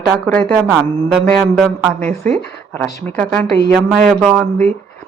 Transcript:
ఠాకూర్ అయితే ఆమె అందమే అందం అనేసి, రష్మిక కంటే ఈ అమ్మాయే బాగుంది.